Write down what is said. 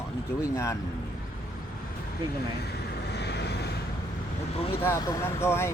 นี่จะวิ่งงาน วิ่งตรงไหน พรุ่งนี้ถ้าตรงนั้นเขาให้